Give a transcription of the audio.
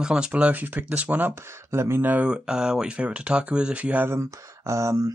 The comments below if you've picked this one up. Let me know what your favourite Totaku is if you have them.